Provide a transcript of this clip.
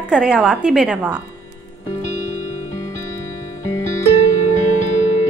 කර යවා තිබෙනවා.